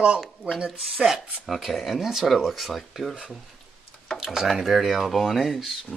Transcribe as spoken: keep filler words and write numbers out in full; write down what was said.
When it sets. Okay, and that's what it looks like. Beautiful. Lasagna Verde alla Bolognese.